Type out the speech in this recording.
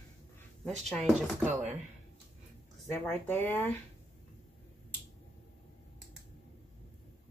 Let's change this color. Is that right there?